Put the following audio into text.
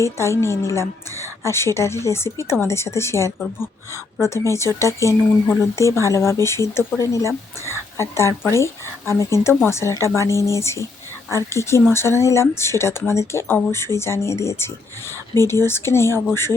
তাই নিয়ে নিলাম। আর সেটারই রেসিপি তোমাদের সাথে শেয়ার করব। প্রথমে এঁচোড়টাকে নুন হলুদ দিয়ে ভালোভাবে সিদ্ধ করে নিলাম, আর তারপরেই আমি কিন্তু মশলাটা বানিয়ে নিয়েছি। আর কি কি মশলা নিলাম সেটা তোমাদেরকে অবশ্যই জানিয়ে দিয়েছি, ভিডিও স্ক্রিনে অবশ্যই।